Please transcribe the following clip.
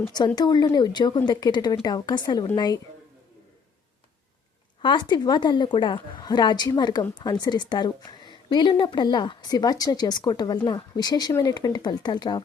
సొంత ఊళ్ళోనే ఉద్యోగం దక్కేటటువంటి అవకాశాలు ఉన్నాయి. ఆస్తి వివాదాల్లో కూడా రాజీ మార్గం అనుసరిస్తారు. వీలున్నప్పుడల్లా శివార్చన చేసుకోవటం వలన విశేషమైనటువంటి ఫలితాలు రావటం.